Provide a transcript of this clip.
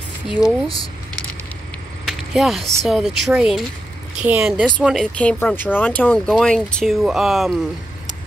Fuels. Yeah, so the train can, this one, it came from Toronto and going to